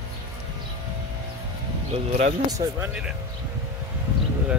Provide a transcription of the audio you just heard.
Los duraznos ahí van, miren. Los.